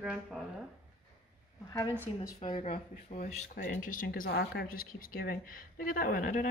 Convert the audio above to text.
Grandfather. I haven't seen this photograph before. It's just quite interesting because the archive just keeps giving. Look at that one. I don't